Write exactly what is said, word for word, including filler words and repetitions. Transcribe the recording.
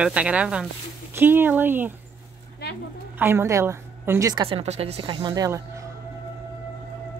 Ela tá gravando. Quem é ela aí? A irmã dela. Eu não disse que a cena pode dizer que é a irmã dela.